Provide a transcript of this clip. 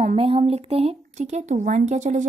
में हम लिखते हैं, ठीक है। तो 1 क्या चले जाए।